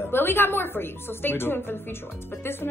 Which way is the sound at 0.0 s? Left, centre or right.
Left.